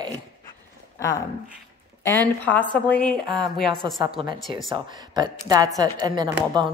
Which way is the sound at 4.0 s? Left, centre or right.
Centre.